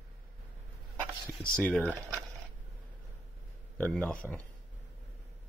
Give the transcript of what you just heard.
So you can see they're nothing.